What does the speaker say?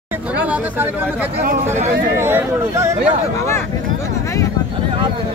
भैया।